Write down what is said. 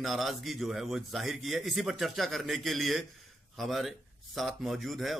नाराजगी जो है वो जाहिर की है। इसी पर चर्चा करने के लिए हमारे साथ मौजूद है।